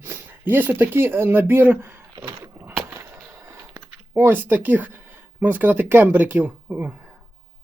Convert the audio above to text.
Є отакий набір ось таких, можна сказати, кембриків.